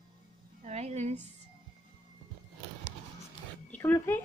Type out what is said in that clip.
All right, Luce. You coming up here?